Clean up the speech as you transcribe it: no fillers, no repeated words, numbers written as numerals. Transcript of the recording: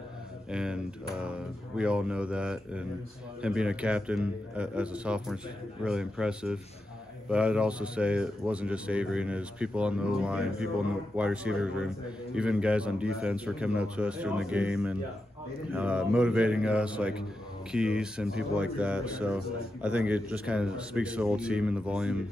And we all know that. And him being a captain as a sophomore is really impressive. But I'd also say it wasn't just Averion, it was people on the O-line, people in the wide receivers room, even guys on defense were coming up to us during the game and motivating us, like Keys and people like that. So I think it just kind of speaks to the whole team and the volume.